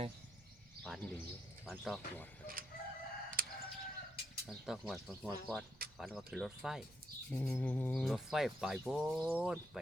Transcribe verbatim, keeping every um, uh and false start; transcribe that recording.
ฝันดีอยู่ฝันตอกหวด ฝันตอกหวดฝันหวดกอดฝันว่าขึ้นรถไฟ อืม รถไฟไปโพ้นไป